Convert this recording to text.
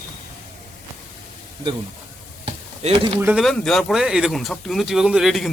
দেখুন এই ঠিক উল্টে দেবেন, দেওয়ার পরে এই দেখুন সব কিন্তু টিবা কিন্তু রেডি।